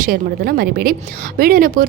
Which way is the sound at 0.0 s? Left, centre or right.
Right.